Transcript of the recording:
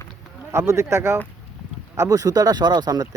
আব্বু দিক তাকাও। আব্বু সুতাটা সরাও সামনে।